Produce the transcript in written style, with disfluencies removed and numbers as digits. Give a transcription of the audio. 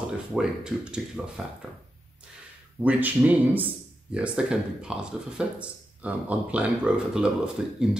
Way to a particular factor, which means, yes, there can be positive effects on plant growth at the level of the